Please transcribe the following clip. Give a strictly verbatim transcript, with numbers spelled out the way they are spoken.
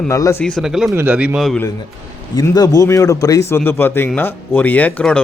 நல்ல சீசனுக்கெல்லாம் இன்னும் கொஞ்சம் அதிகமாக விழுகுங்க. இந்த பூமியோட ப்ரைஸ் வந்து பார்த்தீங்கன்னா ஒரு ஏக்கரோட.